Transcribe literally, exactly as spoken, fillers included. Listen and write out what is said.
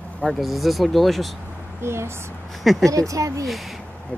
Marcus, does this look delicious? Yes, but it's heavy.